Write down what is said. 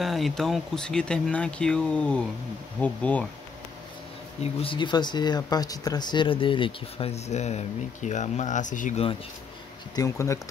Então consegui terminar aqui o robô e consegui fazer a parte traseira dele, que faz meio que uma asa gigante, que tem um conector.